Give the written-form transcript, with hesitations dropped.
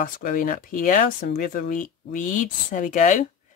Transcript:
Growing up here, some river reeds. There we go.